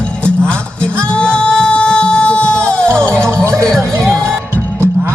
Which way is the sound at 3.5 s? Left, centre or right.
Centre.